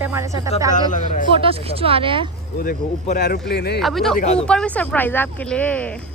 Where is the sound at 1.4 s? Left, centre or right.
Centre.